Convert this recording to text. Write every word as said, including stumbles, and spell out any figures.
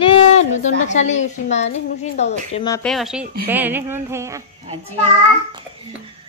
Nè, nó tôi nó cha liu xí mà, nè nó xin đầu rồi mà bé mà xin bé này nè nó thế à. À.